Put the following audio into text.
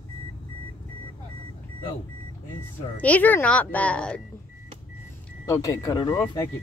No, insert. These are not bad. Okay, cut it off. Thank you.